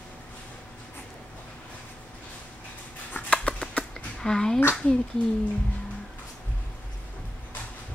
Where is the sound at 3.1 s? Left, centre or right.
Left.